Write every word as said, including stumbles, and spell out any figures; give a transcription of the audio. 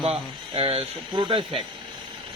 বা আহ, পুরোটাই ফেক।